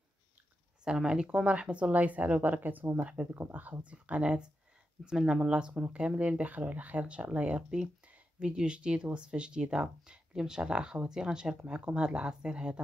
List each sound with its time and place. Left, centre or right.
0.8 s speech: centre; by 3.0 s right
3.0 s speech: right
3.3 s speech: right